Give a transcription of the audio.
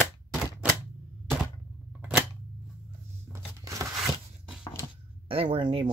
I think we're going to need more.